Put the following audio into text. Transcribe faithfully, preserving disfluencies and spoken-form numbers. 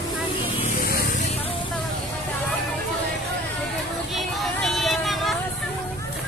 Puji-puji Kanjeng Rasul.